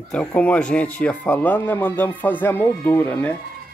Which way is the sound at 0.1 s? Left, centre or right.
Centre.